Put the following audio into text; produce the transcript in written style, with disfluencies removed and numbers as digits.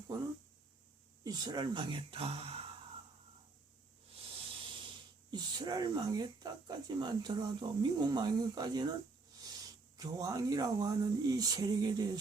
이스라엘 망했다. 이스라엘 망했다까지만 들어도 미국 망했까지는 교황이라고 하는 이 세력에 대해서.